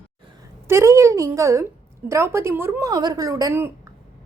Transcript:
திரையில் நீங்கள் திரௌபதி முர்மு அவர்களுடன்.